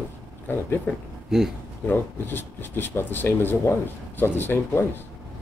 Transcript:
It's kind of different. You know, it's just about the same as it was. It's not the same place.